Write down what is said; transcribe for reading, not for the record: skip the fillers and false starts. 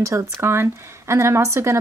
Until it's gone. And then I'm also going to